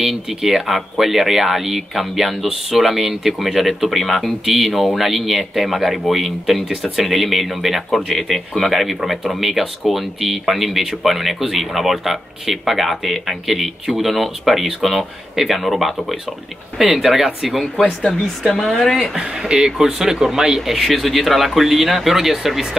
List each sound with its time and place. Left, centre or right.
0.3 s speech: centre
19.1 s speech: centre